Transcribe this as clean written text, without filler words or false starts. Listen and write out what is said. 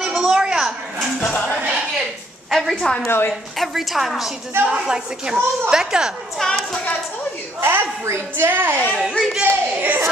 Viloria. Every time, Noe. Every time she does not like the camera. Becca. Times I gotta tell you. Every day. Every day.